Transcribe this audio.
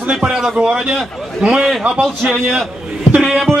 Порядок в городе. Мы, ополчение, требуем.